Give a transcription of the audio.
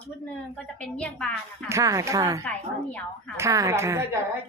ชุดหนึ่งก็จะเป็นเมี่ยงบานนะคะ ค่ะ แล้วก็ไก่ข้าวเหนียวค่ะ ค่ะค่ะ ถ้าอยากให้